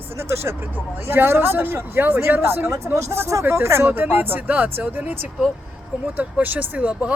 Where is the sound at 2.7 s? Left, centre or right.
Right.